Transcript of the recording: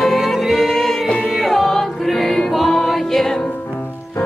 Двери открываем.